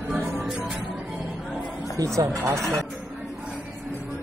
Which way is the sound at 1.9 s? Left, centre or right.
Right.